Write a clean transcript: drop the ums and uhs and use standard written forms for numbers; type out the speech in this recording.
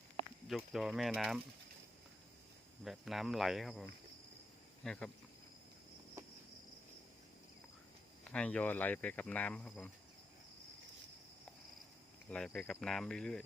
ยกยอแม่น้ำ แบบน้ำไหลครับผม นี่ครับ ให้ยอไหลไปกับน้ำครับผม ไหลไปกับน้ำเรื่อยๆ